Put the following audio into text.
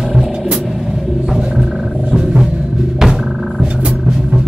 Selecting, shaking.